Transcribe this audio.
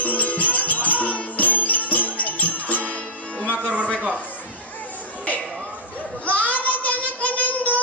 ಉಮಾಕರ್ ಬರ್ಬೇಕು. ಜನಕನೆಂದು.